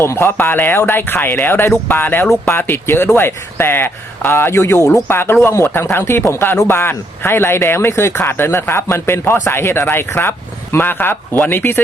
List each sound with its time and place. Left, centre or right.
0.0 s a man's voice: left